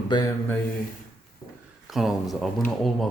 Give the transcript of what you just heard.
Bəyənməyi, kanalımıza abunə olmağı.